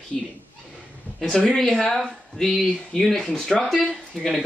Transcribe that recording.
Heating. And so here you have the unit constructed. You're going to